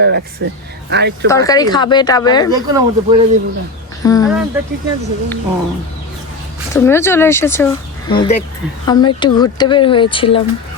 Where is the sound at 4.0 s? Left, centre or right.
Centre.